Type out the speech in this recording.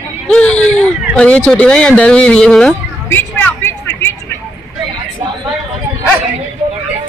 और ये छोटी ना यहाँ डर भी रही है थोड़ा। बीच में आओ, बीच में, बीच में।